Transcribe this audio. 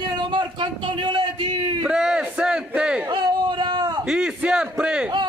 Marco Antonio Leti. Presente. Ahora. Y siempre.